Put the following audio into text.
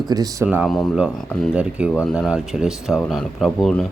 క్రీస్తు నామంలో అందరికీ వందనాలు చెల్లిస్తా ఉన్నాను. ప్రభువును.